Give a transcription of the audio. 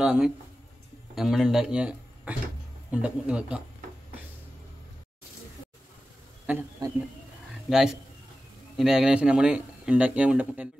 ആണ് നമ്മളുണ്ടാക്കിയ ഉണ്ടപ്പുട്ട് വെക്കാം. ഗായ്സ്, ഇത് ഏകദേശം നമ്മൾ ഉണ്ടാക്കിയ ഉണ്ടപ്പുട്ട്.